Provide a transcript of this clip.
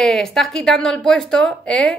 Estás quitando el puesto, ¿eh?